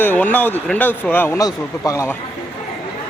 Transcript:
ஒன்றாவது ரெண்டாவது ஃப்ளோரா? ஒன்றாவது ஃப்ளோர் போய் பார்க்கலாம் வா.